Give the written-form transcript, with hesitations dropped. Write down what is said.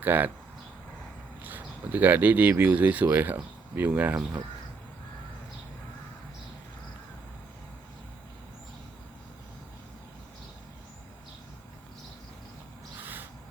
กาศ บรรยากาศดีๆวิวสวยๆครับ วิวงามครับ